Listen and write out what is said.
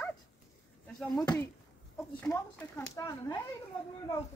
Dus dan moet hij op de smalle stuk gaan staan en helemaal doorlopen.